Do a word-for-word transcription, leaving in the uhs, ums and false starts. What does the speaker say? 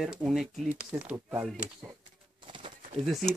Un eclipse total de sol. Es decir,